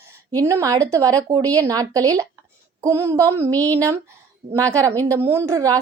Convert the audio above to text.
இன்னும் அடுத்து வரக்கூடிய நாட்களில் கும்பம், மீனம், மகரம் இந்த மூன்று ராசி.